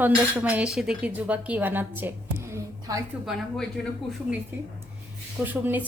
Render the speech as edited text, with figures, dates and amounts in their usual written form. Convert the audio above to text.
সন্ধ্যার সময় এসে দেখি জুবা কি বানাচ্ছে। থাই স্যুপ বানাবো, এই জন্য কুসুম নিচ্ছি। কুসুম।